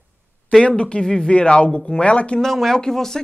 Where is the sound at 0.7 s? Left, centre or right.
Left.